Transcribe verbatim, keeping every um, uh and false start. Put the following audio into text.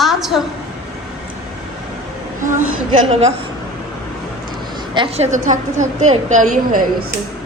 আচ্ছা, গেল গা। একসাথে থাকতে থাকতে একটা ইয়ে হয়ে গেছে।